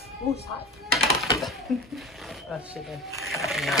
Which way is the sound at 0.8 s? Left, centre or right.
Centre.